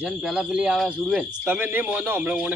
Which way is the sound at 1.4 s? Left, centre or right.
Right.